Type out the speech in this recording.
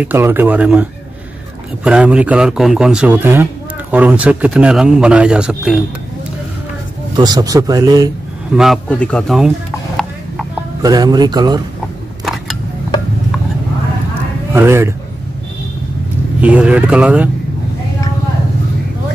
Colour के बारे में, प्राइमरी कलर कौन कौन से होते हैं और उनसे कितने रंग बनाए जा सकते हैं। तो सबसे पहले मैं आपको दिखाता हूँ primary colour red. ये रेड कलर है।